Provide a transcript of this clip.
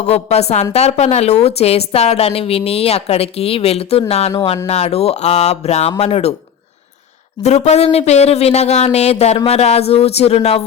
గొప్ప సంతర్పణలు చేస్తాడని విని అక్కడికి వెళుతున్నాను అన్నాడు ఆ బ్రాహ్మణుడు. ద్రుపదుని పేరు వినగానే ధర్మరాజు చిరునవ్వు.